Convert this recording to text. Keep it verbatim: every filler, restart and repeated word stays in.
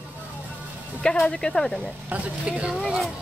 一回原宿で食べてね。原宿来てくれる。